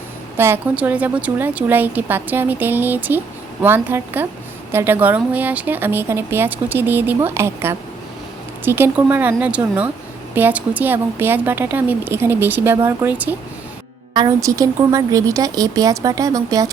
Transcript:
তো এখন চলে যাব চুলায়। চুলায় একটি পাত্রে আমি তেল নিয়েছি 1/3 কাপ। তেলটা গরম হয়ে আসলে আমি এখানে পেঁয়াজ কুচি দিয়ে দিব 1 কাপ। চিকেন কোরমা রান্নার জন্য পেঁয়াজ কুচি এবং পেঁয়াজ বাটাটা আমি এখানে বেশি ব্যবহার করেছি, কারণ চিকেন কোরমার গ্রেভিটা এই পেঁয়াজ বাটা এবং পেঁয়াজ